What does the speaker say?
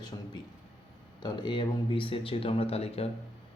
B. তাহলে এ এবং B set যেহেতু আমরা তালিকা।